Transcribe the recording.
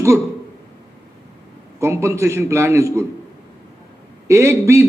Good, compensation plan is good. एक भी।